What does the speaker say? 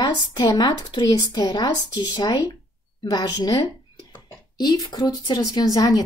Temat, który jest teraz, dzisiaj ważny i wkrótce rozwiązanie.